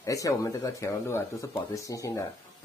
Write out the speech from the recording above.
而且我们这个田螺肉啊，都是保持新鲜的。